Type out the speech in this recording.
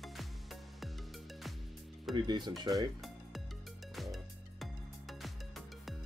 Pretty decent shape.